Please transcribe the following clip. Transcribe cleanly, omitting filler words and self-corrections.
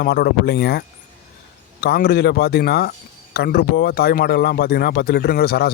மாட்டோட பிள்ளைங்க. காங்கிரேஜில் பார்த்தீங்கன்னா கன்று போக தாய் மாடுகள்லாம் பார்த்தீங்கன்னா 10 லிட்டருங்கிற சராசரி.